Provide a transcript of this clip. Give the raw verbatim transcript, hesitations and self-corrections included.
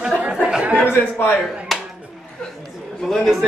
He was inspired. Melinda said.